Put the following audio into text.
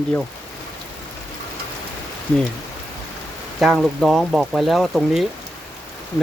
เดียว นี่ จ้างลูกน้องบอกไว้แล้วตรงนี้